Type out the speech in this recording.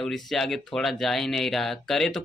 और इससे आगे थोड़ा जा ही नहीं रहा है। करे तो।